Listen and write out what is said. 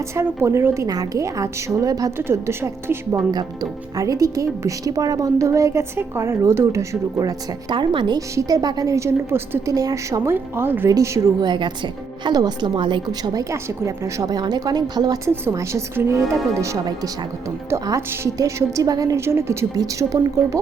আরও 15 দিন আগে, আজ 16 ভাদ্র 1431 বঙ্গাব্দ। আর এদিকে বৃষ্টি পড়া বন্ধ হয়ে গেছে, কড়া রোদ ওঠা শুরু করেছে। তার মানে শীতের বাগানের জন্য প্রস্তুতি নেওয়ার সময় অলরেডি শুরু হয়ে গেছে। হ্যালো, আসসালামু আলাইকুম সবাইকে, আশা করি আপনারা সবাই অনেক অনেক ভালো আছেন। সো মাইশাস গ্রিনারিতে আপনাদের সবাইকে স্বাগতম। তো আজ শীতের সবজি বাগানের জন্য কিছু বীজ রোপণ করব।